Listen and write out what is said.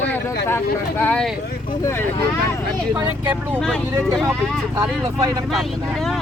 เดินทางปลอดภัย เขายังเก็บรูปไว้อยู่เลยที่เขาไปสถานีรถไฟน้ำกันนะ